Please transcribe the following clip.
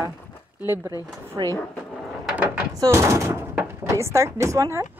Libre, free. So, they start this one, huh?